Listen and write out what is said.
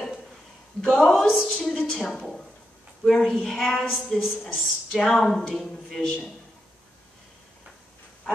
Goes to the temple where he has this astounding vision. I